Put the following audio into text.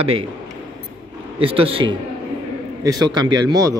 B. Esto sí, eso cambia el modo.